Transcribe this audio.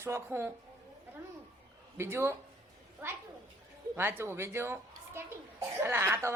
શોખ હું? રમવું. બીજું? વાંચવું. વાંચવું. બીજું? સ્કેટિંગ. અલા, આ તો.